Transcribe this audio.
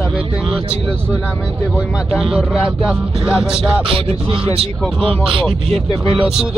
Tengo estilo, solamente voy matando ratas. La verdad, vos decís que dijo cómodo y este pelotudo.